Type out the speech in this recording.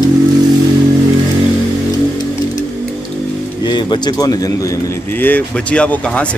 ये बच्चे कौन है जिनको ये मिली थी? ये बच्ची आपको कहाँ से?